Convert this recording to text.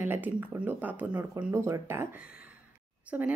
ಎಲ್ಲ ತಿಂದ್ಕೊಂಡು ಪಾಪು ನೋಡಿಕೊಂಡು ಹೊರಟ. ಸೊ ಮನೆ.